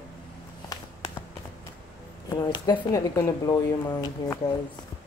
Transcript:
You know, it's definitely going to blow your mind here, guys.